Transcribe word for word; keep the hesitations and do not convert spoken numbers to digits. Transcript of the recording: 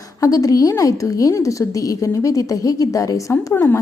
ಹಾಗಾದ್ರೆ ಏನಾಯಿತು, ಏನಿದು ಸುದ್ದಿ, ಈಗ ನಿವೇದಿತಾ ಹೇಗಿದ್ದಾರೆ, ಸಂಪೂರ್ಣ.